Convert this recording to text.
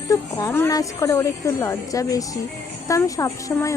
একটু কম নাচ করে, ওর একটু লজ্জা বেশি। তো আমি সবসময়।